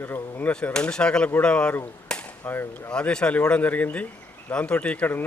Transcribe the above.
ఉన్న రెండు శాఖలకు కూడా వారు ఆదేశాలు ఇవ్వడం జరిగింది. దాంతో ఇక్కడ ఉన్న